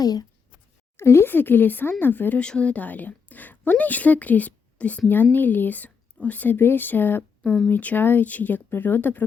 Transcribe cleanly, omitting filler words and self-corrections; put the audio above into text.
Лісик і Лісанна вирушили далі. Вони йшли крізь весняний ліс, усе більше помічаючи, як природа.